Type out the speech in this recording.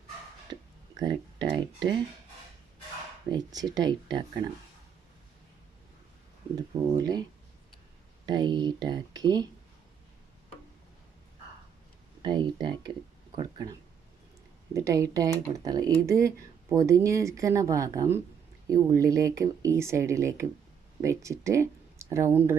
കറക്റ്റായിട്ട് വെച്ച് ടൈറ്റാക്കണം. ഇതുപോലെ ടൈറ്റാക്കി ടൈറ്റാക്കി കൊടുക്കണം. ഇത് ടൈറ്റായി കൊടുത്താൽ ഇത് പൊതിഞ്ഞ് നിൽക്കുന്ന ഭാഗം ഈ ഉള്ളിലേക്ക് ഈ സൈഡിലേക്ക് വെച്ചിട്ട് റൗണ്ട്.